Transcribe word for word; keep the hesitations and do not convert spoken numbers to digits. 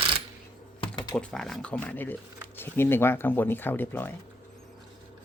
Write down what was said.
ก็กดฝาหลังเข้ามาได้เลย เช็คนิดนึงว่าข้างบนนี้เข้าเรียบร้อย